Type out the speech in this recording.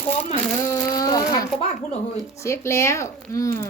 พร้อมอ่ะ เออ 2,000 กว่าบาทพุ่นเหรอเฮ้ย เช็คแล้ว